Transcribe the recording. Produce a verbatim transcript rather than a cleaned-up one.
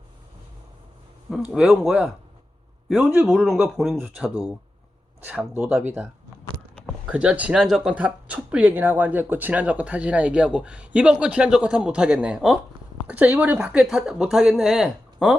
응? 왜 온 거야? 왜 온 줄 모르는 거야, 본인조차도. 참 노답이다. 그저 지난 정권 탓 촛불 얘기나 하고 앉아있고 지난 정권 탓이나 얘기하고 이번 거 지난 정권 탓 못하겠네. 어? 그쵸, 이번에 박근혜 탓 못하겠네. 어?